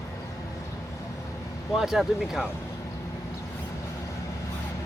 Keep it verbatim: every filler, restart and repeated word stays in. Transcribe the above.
ও আচ্ছা, তুমি খাও।